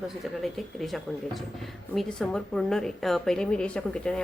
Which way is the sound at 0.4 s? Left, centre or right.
Centre.